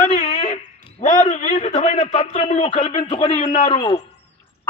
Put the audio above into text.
అని వారు వివిధమైన తంత్రములు కల్పించుకొని ఉన్నారు.